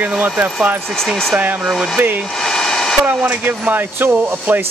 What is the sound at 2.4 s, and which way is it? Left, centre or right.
Hair dryer, centre.